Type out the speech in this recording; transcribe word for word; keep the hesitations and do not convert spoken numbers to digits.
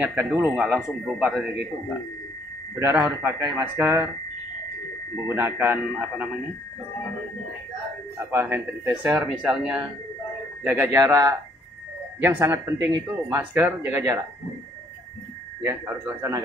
Ingatkan dulu, nggak langsung bubar gitu, nggak. Saudara harus pakai masker, menggunakan apa namanya, apa hand sanitizer misalnya, jaga jarak. Yang sangat penting itu masker, jaga jarak. Ya, harus laksanakan.